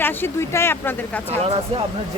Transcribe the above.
80 দুইটাই আপনাদের কাছে কালার আছে আপনার।